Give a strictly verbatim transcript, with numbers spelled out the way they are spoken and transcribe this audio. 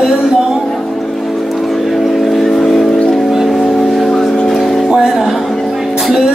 Alone when I play.